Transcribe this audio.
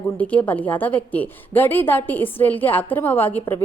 ಗುಂಡಿಗೆ ಬಲಿಯಾದ ವ್ಯಕ್ತಿ. ಗಡಿ ದಾಟಿ ಇಸ್ರೇಲ್ಗೆ ಅಕ್ರಮವಾಗಿ.